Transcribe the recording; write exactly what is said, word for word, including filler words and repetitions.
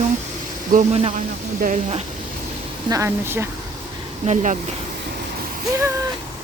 Yung gomo ng anak ko dahil nga na ano siya, nalag. Ayan.